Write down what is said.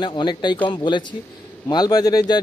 অনেকটাই কম বলেছি। মালবাজারের যা